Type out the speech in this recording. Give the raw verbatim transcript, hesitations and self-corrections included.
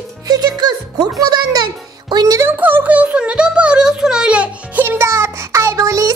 Küçük kız, korkma benden. Ay neden korkuyorsun? Neden bağırıyorsun öyle? İmdat! Ay polis.